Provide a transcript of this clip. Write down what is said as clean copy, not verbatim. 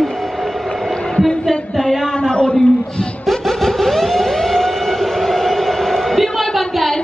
Princess Diana or the Witch. Bi mooy ban, guys?